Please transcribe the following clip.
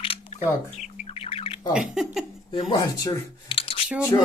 Так. А, емаль Чорний.